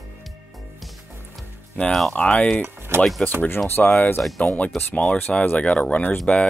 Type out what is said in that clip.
Now, I like this original size. I don't like the smaller size. I got a runner's bag.